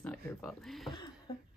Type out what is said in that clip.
Not your fault.